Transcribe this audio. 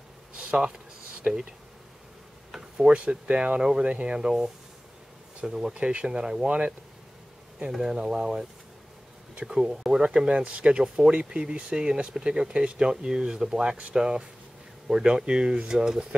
soft state, force it down over the handle to the location that I want it, and then allow it to cool. I would recommend Schedule 40 PVC in this particular case. Don't use the black stuff, or don't use the